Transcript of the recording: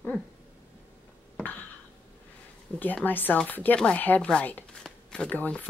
Get my head right for going